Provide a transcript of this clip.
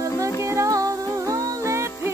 Look at all the lonely people.